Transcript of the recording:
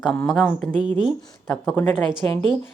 కమ్మగా ఉంటుంది ఇది. తప్పకుండా ట్రై చేయండి.